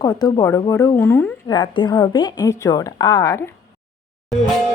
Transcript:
কত বড় বড় উনুন, রাতে হবে এঁচোড়। আর।